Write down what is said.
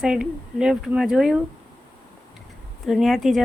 Side લેફ્ટમાં જોયું તો ત્યાંથી જ.